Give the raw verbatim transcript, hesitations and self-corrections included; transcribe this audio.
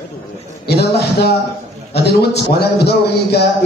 إلى اللحظة غادي نوثق وأنا بدوري.